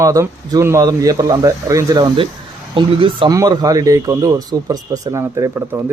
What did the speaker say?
மாதம், ஜூன் மாதம், ஏப்ரல் அந்த ரேஞ்சில் வந்து உங்களுக்கு சம்மர் ஹாலிடேக்கு வந்து ஒரு சூப்பர் ஸ்பெஷலான திரைப்படத்தை வந்து.